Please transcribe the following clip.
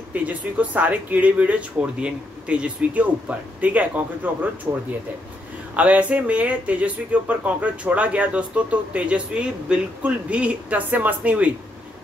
तेजस्वी को सारे कीड़े वीड़े छोड़ दिए तेजस्वी के ऊपर, ठीक है, कॉकरोच वॉकरोच छोड़ दिए थे। अब ऐसे में तेजस्वी के ऊपर कॉकरोच छोड़ा गया दोस्तों, तो तेजस्वी बिल्कुल भी टस से मस नहीं हुई।